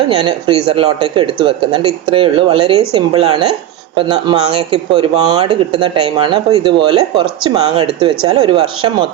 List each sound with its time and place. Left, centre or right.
0.2 s speech: right